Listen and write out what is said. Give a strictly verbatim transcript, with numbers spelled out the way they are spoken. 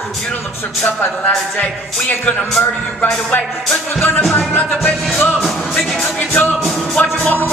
You don't look so tough by the light of day. We ain't gonna murder you right away. First we're gonna buy you lots of fancy clothes, make you clip your toes, watch you walk around.